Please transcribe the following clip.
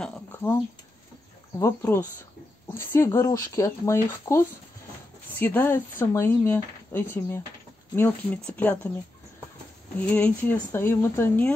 К вам вопрос. Все горошки от моих коз съедаются моими этими мелкими цыплятами. И интересно, им это не